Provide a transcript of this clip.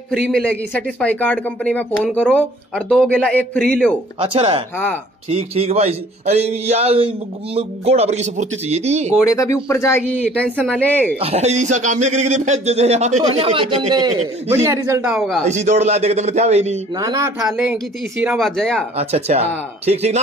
Free मिलेगी। Satisfy card company में phone करो और दो गेला एक फ्री लो। अच्छा रहा। हाँ। ठीक ठीक भाई। अरे यार घोड़ा पर की फुर्ती चाहिए थी। घोड़े तो भी ऊपर जाएगी, टेंशन ना ले। अरे ऐसा काम में करी भेज दे यार। बढ़िया रिजल्ट आओगा। इसी दौड़ ला देगा तो क्या नहीं। ना ना ठा ले कि इसी ना बाज जाया। अच्छा अच्छा। हाँ। ठीक ठीक ना।